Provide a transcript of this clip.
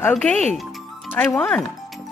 Okay, I won.